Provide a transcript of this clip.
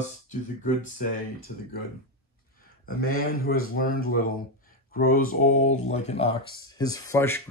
Thus do the good say to the good. A man who has learned little grows old like an ox. His flesh